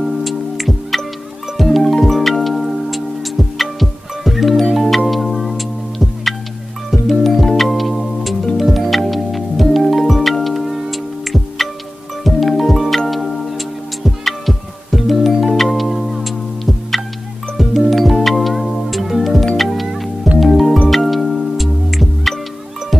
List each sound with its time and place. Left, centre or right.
0.0 s music: centre